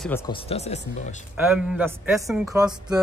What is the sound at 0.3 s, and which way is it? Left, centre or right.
Speech, centre.